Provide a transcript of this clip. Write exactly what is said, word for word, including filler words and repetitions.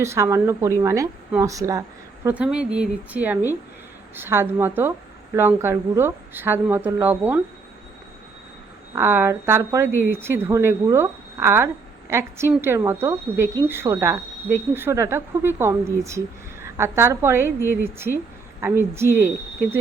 সামান্য পরিমাণে মশলা। প্রথমেই দিয়ে দিচ্ছি আমি স্বাদ মতো লঙ্কার গুঁড়ো, স্বাদ মতো লবণ, আর তারপরে দিয়ে দিচ্ছি ধনে গুঁড়ো আর এক চিমটের মতো baking soda. Baking সোডাটা খুবই কম দিয়েছি। আর তারপরে দিয়ে দিচ্ছি আমি জিরে, কিন্তু।